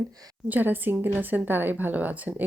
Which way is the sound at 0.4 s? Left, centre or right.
Right.